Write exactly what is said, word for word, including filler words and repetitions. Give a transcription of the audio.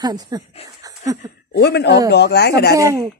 โอ้ยมันออกดอกหลายขนาดนี้ กำแพง